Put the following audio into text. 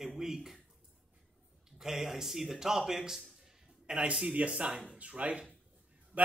A week. Okay, I see the topics and I see the assignments, right? But